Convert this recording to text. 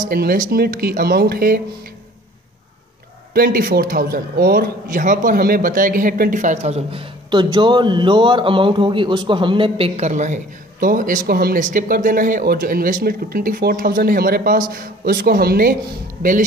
Investment की amount है 24,000 और यहाँ पर हमें बताया गया है 25,000, तो जो लोअर अमाउंट होगी उसको हमने पिक करना है, तो इसको हमने स्किप कर देना है। और जो इन्वेस्टमेंट की 24,000 है हमारे पास उसको हमने बैलेंस।